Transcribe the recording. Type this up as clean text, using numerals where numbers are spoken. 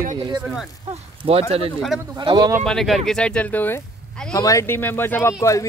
बहुत सारे ले लिए। अब हम हमारे घर के साइड चलते हुए, हमारे टीम मेंबर सब आपको अलविदा।